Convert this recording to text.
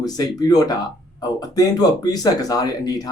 စိတ်ပြီးတော့ဒါဟိုအသင်းအတွက်ပေးဆက်ကစားတဲ့အနေထား။